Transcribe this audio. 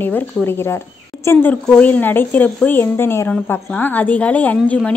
முனிவர் கூறுகிறார். திருச்செந்தூர் கோயில் நடை திறப்பு எந்த நேரம்னு பார்க்கலாம். அதிகாலை 5 மணி.